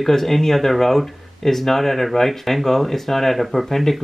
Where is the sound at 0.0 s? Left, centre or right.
Centre.